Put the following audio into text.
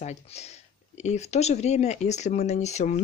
И в то же время, если мы нанесем